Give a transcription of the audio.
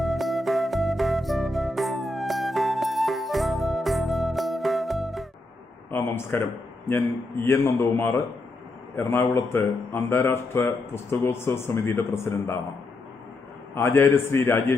നമസ്കാരം. ഞാൻ EN Nandakumar, എറണാകുളത്ത് അന്താരാഷ്ട്ര പുസ്തകോത്സവ സമിതിയുടെ പ്രസിഡന്റാണ്. ആചാര്യശ്രീ രാജേഷ്.